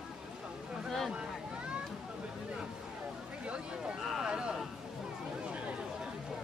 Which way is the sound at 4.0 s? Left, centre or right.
Centre.